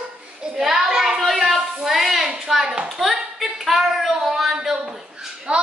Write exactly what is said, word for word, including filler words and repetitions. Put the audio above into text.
Now I know your plan. Try to put the turtle on the witch.